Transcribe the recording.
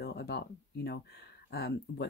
About, you know, what